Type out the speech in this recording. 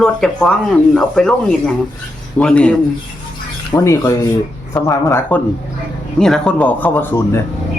รถเจ้าของเอาไปลงเฮ็ดหยัง งวดนี้ งวดนี้ข่อยสัมภาษณ์มาหลายคน มีหลายคนบอกเข้าว่าศูนย์เนี่ย